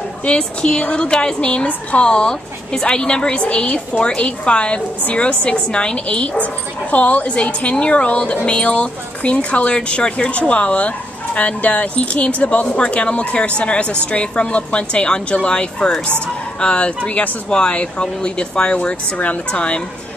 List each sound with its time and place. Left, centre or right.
0.2 s speech: left